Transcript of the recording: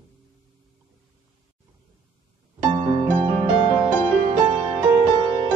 (no speech)